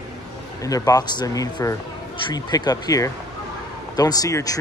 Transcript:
In their boxes, I mean, for tree pickup here. Don't see your tree.